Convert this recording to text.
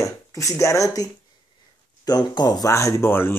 Tu se garante? Tu é um covarde, Bolinha.